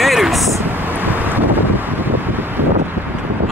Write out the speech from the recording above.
Gators.